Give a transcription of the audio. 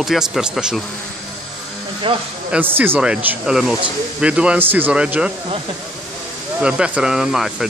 Jesper special. En scissor edge eller något. Vet du vad en scissor edge är? Det är bättre än en knife edge.